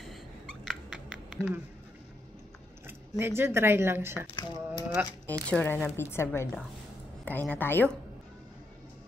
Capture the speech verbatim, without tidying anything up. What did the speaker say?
Hmm. Medyo dry lang siya. Oh. Itsura ng pizza bread, oh. Kain na tayo.